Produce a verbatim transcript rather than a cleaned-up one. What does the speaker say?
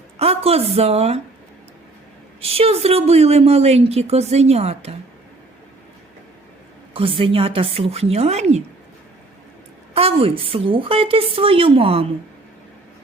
А коза? Що зробили маленькі козенята? Козенята слухняні? А ви слухаєте свою маму?